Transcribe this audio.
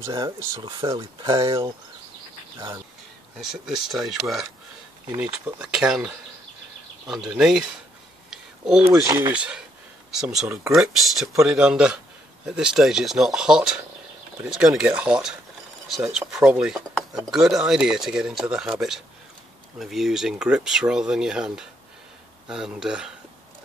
Out, it's sort of fairly pale, and it's at this stage where you need to put the can underneath. Always use some sort of grips to put it under. At this stage it's not hot, but it's going to get hot, so it's probably a good idea to get into the habit of using grips rather than your hand. And